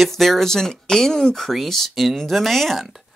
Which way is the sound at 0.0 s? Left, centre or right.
Centre.